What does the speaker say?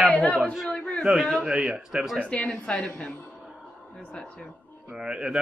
That was really rude, No, bro. Yeah, stab his hand. Or stand inside of him. There's that too. All right, and